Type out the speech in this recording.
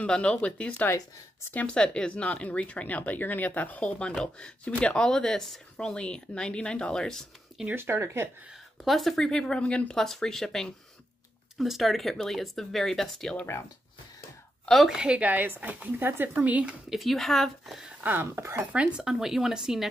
Bundle with these dies. Stamp set is not in reach right now, but you're going to get that whole bundle. So we get all of this for only $99 in your starter kit, plus a free paper pumpkin, plus free shipping. The starter kit really is the very best deal around. Okay, guys, I think that's it for me. If you have a preference on what you want to see next,